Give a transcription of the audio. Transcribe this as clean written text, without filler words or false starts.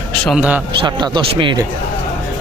সন্ধ্যা 7টা 10 মিনিটে।